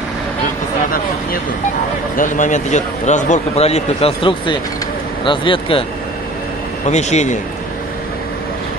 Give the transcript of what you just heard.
Пострадавших нету. В данный момент идет разборка, проливка конструкции, разведка помещения.